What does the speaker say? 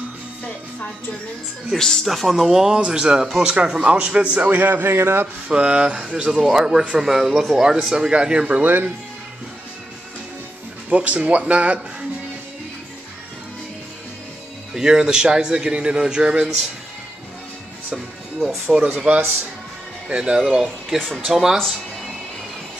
Fit five Germans. Here's stuff on the walls. There's a postcard from Auschwitz that we have hanging up. There's a little artwork from a local artist that we got here in Berlin. Books and whatnot. A year in the Scheiße, getting to know Germans. Some little photos of us, and a little gift from Thomas.